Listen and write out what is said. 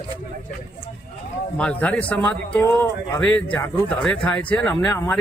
માલધારી સમાજ તો હવે જાગૃત હવે થાય છે અને અમને અમારી.